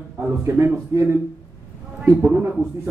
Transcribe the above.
A los que menos tienen y por una justicia.